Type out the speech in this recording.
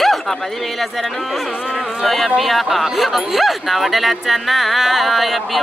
10,000 శరణు అయ్యబ్బియా నా వడ్డలచ్చన్న అయ్యబ్బియో.